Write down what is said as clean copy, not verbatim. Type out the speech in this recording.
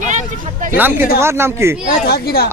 নাম কি তোমার? নাম কি?